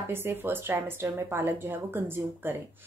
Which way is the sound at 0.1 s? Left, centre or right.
Right.